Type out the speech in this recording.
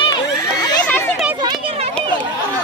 First prize வாங்கிடுறாங்க.